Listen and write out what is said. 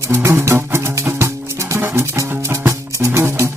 (no speech)